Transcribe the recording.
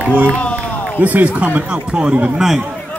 Boy. This is coming out party tonight.